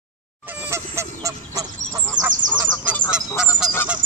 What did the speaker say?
(no speech)